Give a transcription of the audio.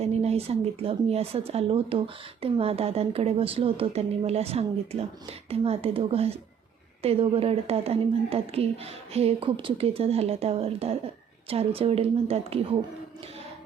त्यांनी नाही सांगितलं, मी असंच आलो होतो तेव्हा दादांकडे बसलो होतो, त्यांनी मला सांगितलं. तेव्हा ते दोघं रडतात आणि म्हणतात की हे खूप चुकीचं झालं. त्यावर चारूचे वडील म्हणतात की हो.